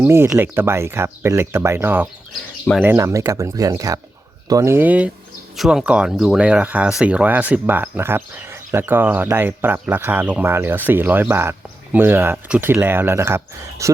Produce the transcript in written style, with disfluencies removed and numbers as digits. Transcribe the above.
มีดเหล็กตะไบครับ เป็นเหล็กตะไบนอก มาแนะนำให้กับเพื่อนๆครับ ตัวนี้ช่วงก่อนอยู่ในราคา 450 บาทนะครับ แล้วก็ได้ปรับราคาลงมาเหลือ 400 บาท เมื่อชุดที่แล้วแล้วนะครับชุด